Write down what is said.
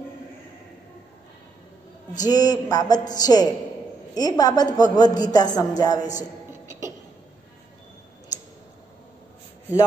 જે બાબત છે એ બાબત ભગવદ્ ગીતા સમજાવે છે.